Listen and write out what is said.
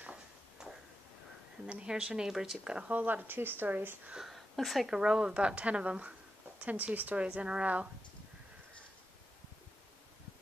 And then here's your neighbors. You've got a whole lot of two stories. Looks like a row of about 10 of them. 10 two stories in a row.